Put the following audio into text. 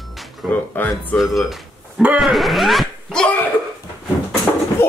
Komm, 1, 2, 3.